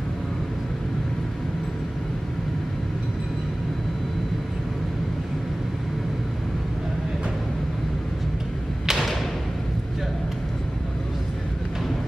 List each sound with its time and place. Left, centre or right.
8.8 s thump: centre